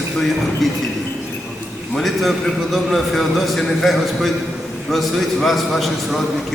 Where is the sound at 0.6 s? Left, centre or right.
Centre.